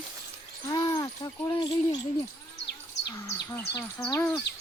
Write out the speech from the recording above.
હા, કકોડા જડ્યા જડ્યા. હા હા હા હા.